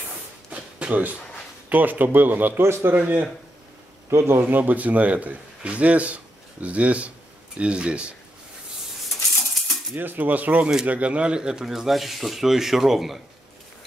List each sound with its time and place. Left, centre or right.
0.5 s a sound: right
1.7 s speech: right
2.6 s speech: right
4.1 s a man's voice: right
4.4 s a man's voice: right
9.9 s a man's voice: right; by 13.2 s centre